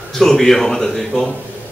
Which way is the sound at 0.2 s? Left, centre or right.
Centre.